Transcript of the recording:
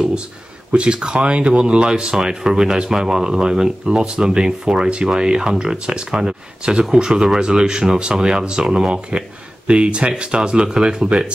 Which is kind of on the low side for Windows Mobile at the moment, lots of them being 480 by 800, so it's a quarter of the resolution of some of the others that are on the market. The text does look a little bit